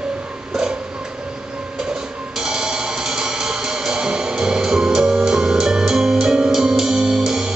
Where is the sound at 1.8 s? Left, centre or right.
Centre.